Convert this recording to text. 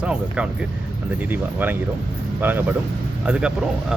அவங்க அக்கௌண்ட்டுக்கு அந்த நிதி வழங்கப்படும். அதுக்கப்புறம்.